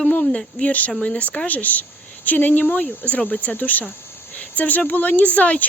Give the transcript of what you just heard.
Невимовне віршами не скажеш, чи не німою зробиться душа? Це вже було ні зайчик.